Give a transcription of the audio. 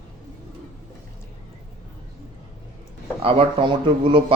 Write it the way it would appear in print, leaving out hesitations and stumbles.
আবার টমেটোগুলো।